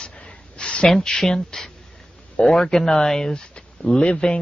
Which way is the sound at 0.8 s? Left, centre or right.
Centre.